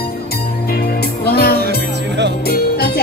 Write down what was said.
哇！多謝。